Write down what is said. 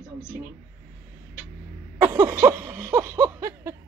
On singing.